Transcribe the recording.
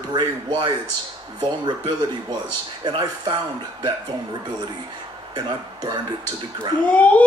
Bray Wyatt's vulnerability was. And I found that vulnerability and I burned it to the ground.